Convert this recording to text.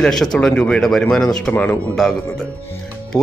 ലക്ഷത്തോളം രൂപയുടെ വരുമാന നഷ്ടമാണ് ഉണ്ടാകുന്നത്.